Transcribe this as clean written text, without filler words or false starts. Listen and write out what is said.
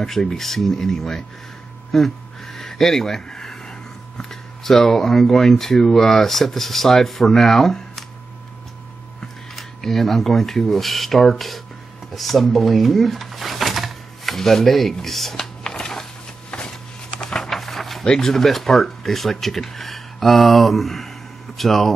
Actually be seen anyway. Anyway, so I'm going to set this aside for now, and I'm going to start assembling the legs. Legs are the best part. Tastes like chicken. So